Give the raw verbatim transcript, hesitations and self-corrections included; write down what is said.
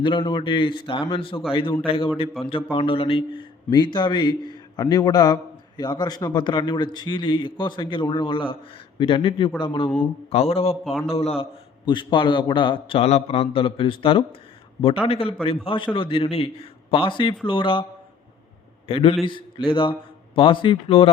ఇందులో ఉన్నటువంటి స్టామెన్స్ ఒక ఐదు ఉంటాయి కాబట్టి పంచపాండవులని, మిగతావి అన్నీ కూడా ఈ ఆకర్షణ పత్రాన్ని కూడా చీలి ఎక్కువ సంఖ్యలో ఉండడం వల్ల వీటన్నిటిని కూడా మనము కౌరవ పాండవుల పుష్పాలుగా కూడా చాలా ప్రాంతాల్లో పిలుస్తారు. బొటానికల్ పరిభాషలో దీనిని పాసిఫ్లోరా ఎడులిస్ లేదా పాసిఫ్లోరా.